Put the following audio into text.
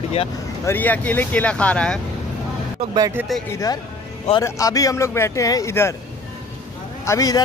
गया और ये अकेले केला खा रहा है। हम लोग बैठे थे इधर और अभी हम लोग बैठे हैं इधर। अभी इधर।